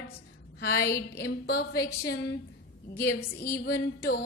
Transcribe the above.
Hide imperfection, gives even tone.